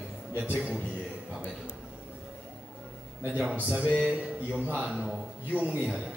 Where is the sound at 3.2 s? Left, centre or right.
Right.